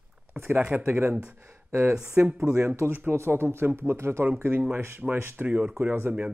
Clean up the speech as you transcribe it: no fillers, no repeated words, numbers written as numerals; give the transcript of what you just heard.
A seguir à reta grande, sempre por dentro. Todos os pilotos optam sempre por uma trajetória um bocadinho mais exterior, curiosamente.